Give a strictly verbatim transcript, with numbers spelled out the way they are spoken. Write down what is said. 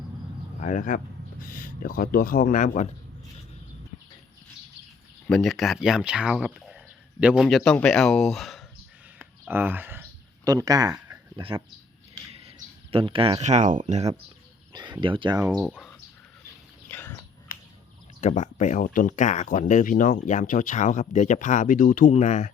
ไปแล้วครับ เดี๋ยวขอตัวเข้าห้องน้ำก่อน บรรยากาศยามเช้าครับ เดี๋ยวผมจะต้องไปเอา อา ต้นกล้านะครับ ต้นกล้าข้าวนะครับ เดี๋ยวจะเอา กระบะไปเอาต้นกล้าก่อนเด้อพี่น้องยามเช้าๆครับ เดี๋ยวจะพาไปดูทุ่งนา